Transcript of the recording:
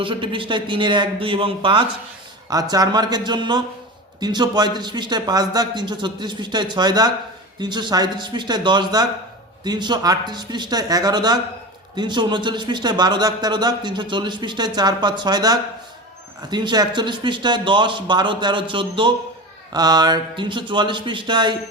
64 পৃষ্ঠায় 3-এর 1, 2 এবং 5। আর 4 মার্কের জন্য 335 পৃষ্ঠায় 5 দাগ, 336 পৃষ্ঠায় 6 দাগ, 337 পৃষ্ঠায় 10 দাগ, 338 পৃষ্ঠায় 11 দাগ, 339 পৃষ্ঠায় 12 দাগ, 13 দাগ, 340 পৃষ্ঠায় 4, 5, 6 দাগ, 341 পৃষ্ঠায় 10, 12, 13, 14, আর 344 পৃষ্ঠায়।